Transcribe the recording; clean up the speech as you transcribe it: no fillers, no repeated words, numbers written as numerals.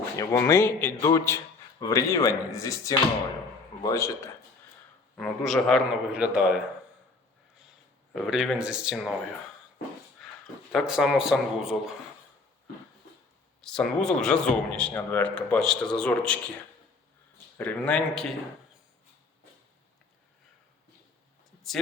Вони йдуть в рівень зі стіною. Бачите? Воно дуже гарно виглядає. В рівень зі стіною. Так само санвузол. Санвузол вже зовнішня дверка. Бачите, зазорчики рівненькі. Ці